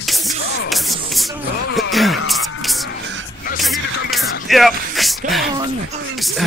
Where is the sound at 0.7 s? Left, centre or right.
Centre.